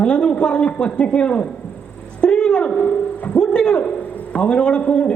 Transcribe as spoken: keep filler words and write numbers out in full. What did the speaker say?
പലതും പറഞ്ഞ് പറ്റിക്കുകയാണ് അവൻ. സ്ത്രീകളും കുട്ടികളും അവനോടൊപ്പം ഉണ്ട്.